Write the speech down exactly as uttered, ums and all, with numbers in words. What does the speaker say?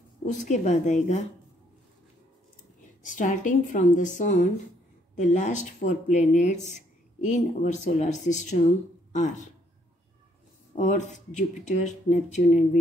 उसके बाद आएगा starting from the sun the last four planets in our solar system are Earth, Jupiter, Neptune and.